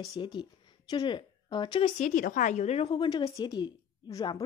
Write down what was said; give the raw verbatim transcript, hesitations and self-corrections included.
鞋底，就是呃这个鞋底的话，有的人会问这个鞋底软不。